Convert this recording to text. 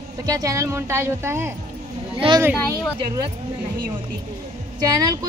तो क्या channel monetise होता है? नहीं, जरूरत नहीं होती। चैनल को।